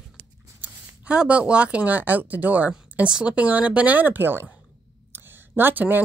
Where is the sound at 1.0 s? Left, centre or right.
Centre; by 4.5 s right.